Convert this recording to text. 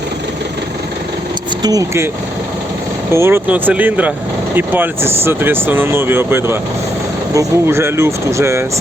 Втулки поворотного циліндра і пальці, соответственно, нові обидва. Бо був уже люфт, уже.